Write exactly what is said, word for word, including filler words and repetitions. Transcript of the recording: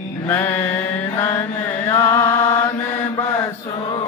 नैनन आन बसो।